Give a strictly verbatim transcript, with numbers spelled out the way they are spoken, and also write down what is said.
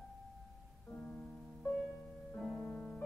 (no speech)